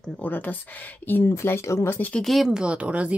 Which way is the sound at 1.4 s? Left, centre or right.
Left.